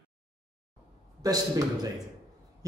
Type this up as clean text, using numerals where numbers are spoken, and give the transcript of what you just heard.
Beste BinckAtleten.